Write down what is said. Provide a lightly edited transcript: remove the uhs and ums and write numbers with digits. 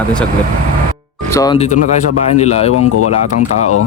Natin saglit. So, andito na tayo sa bahay nila. Ewan ko, wala atang tao.